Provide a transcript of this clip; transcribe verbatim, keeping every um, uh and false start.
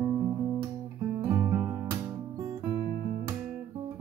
(no speech)